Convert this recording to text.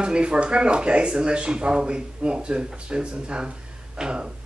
To me for a criminal case unless you probably want to spend some time.